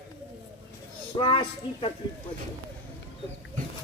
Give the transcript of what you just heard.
શ્વાસની તકલીફ પડશે.